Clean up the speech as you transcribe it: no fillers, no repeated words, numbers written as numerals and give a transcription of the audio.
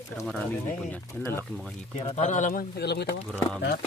Pero maraming hipon yan. Ang lalaki mga hipon. Parang alaman, alam kita ba? Grabe.